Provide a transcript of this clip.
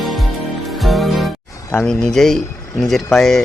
আমি নিজেই নিজের পায়ে।